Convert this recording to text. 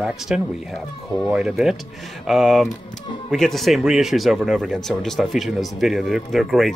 Braxton. We have quite a bit. We get the same reissues over and over again, so I'm just not featuring those in the video. They're great.